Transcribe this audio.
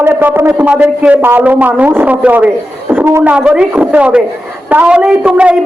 প্রথমে তোমাদেরকে ভালো মানুষ হতে হবে, সুনাগরিক হতে হবে, তাহলেই তোমরা এই।